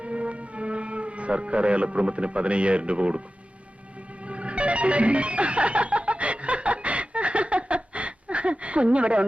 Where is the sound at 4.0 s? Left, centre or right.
Right.